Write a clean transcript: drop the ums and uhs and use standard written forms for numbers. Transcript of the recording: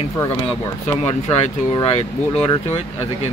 Programming aboard. Someone tried to write bootloader to it, as you can